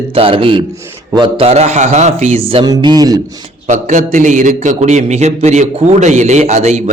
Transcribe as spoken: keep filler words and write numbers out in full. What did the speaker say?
எடுத்தார்கள். வ தரஹஹா ஃபி ஜம்பீல், பக்கத்திலே இருக்கக்கூடிய மிகப்பெரிய கூடையிலே அதை.